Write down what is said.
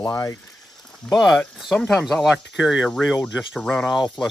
Light. But sometimes I like to carry a reel just to run off.